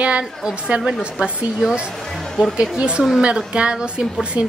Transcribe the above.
Vean, observen los pasillos, porque aquí es un mercado 100%